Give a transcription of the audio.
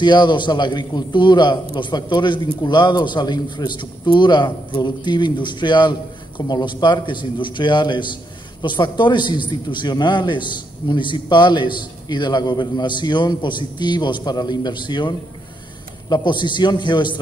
A la agricultura, los factores vinculados a la infraestructura productiva industrial, como los parques industriales, los factores institucionales, municipales y de la gobernación positivos para la inversión, la posición geoestratégica.